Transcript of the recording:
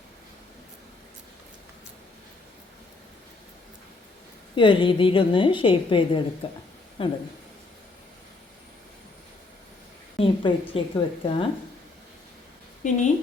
ഈ ഒരു രീതിയിലൊന്ന് ഷേപ്പ് ചെയ്തെടുക്കുക. കണ്ടോ? ഈ പ്ലേറ്റിലേക്ക് വെക്കുക. ഇനി.